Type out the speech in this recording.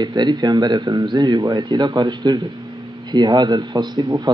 Rivayetleri Peygamber Efendimizin rivayetiyle karıştırdık. Fi hadel fasli bu.